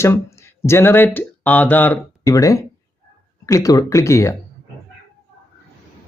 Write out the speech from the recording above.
Generate Aadhaar ഇവിടെ click ചെയ്യുക.